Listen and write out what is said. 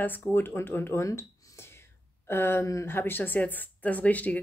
Gut und, und, und. Habe ich das jetzt das Richtige